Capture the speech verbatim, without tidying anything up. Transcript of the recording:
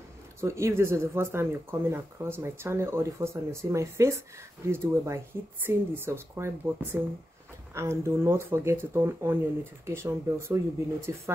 So if this is the first time you're coming across my channel or the first time you see my face, please do it by hitting the subscribe button and do not forget to turn on your notification bell so you'll be notified.